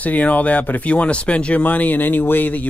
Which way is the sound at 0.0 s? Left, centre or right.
Centre.